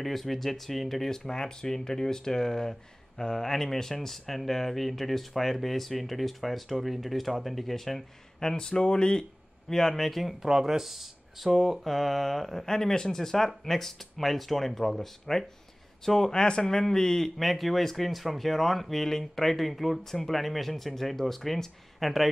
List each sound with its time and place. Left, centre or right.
0.0 s speech: centre
8.4 s speech: centre
10.4 s speech: centre
17.4 s speech: centre